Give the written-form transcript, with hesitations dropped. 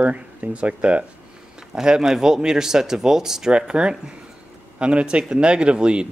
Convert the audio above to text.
Things like that. I have my voltmeter set to volts, direct current. I'm going to take the negative lead.